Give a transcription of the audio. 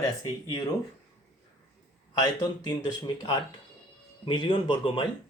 আছে ইউরোপ, আয়তন 3.8 মিলিয়ন বর্গমাইল।